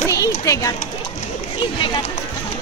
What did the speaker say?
Ich degat. Ich degat.